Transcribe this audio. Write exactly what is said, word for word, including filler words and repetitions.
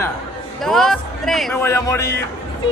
Dos, tres. Me voy a morir.